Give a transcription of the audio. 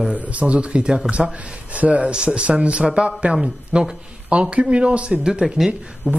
sans autre critère comme ça, ça ne serait pas permis. Donc, en cumulant ces deux techniques, vous